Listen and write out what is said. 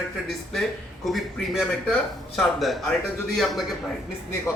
একটা ডিসপ্লে, খুবই প্রিমিয়াম একটা শার্প দেয়। আর এটা যদি আপনাকে ব্রাইটনেস নিয়ে কথা